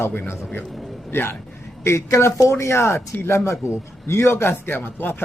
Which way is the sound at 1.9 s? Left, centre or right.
Left.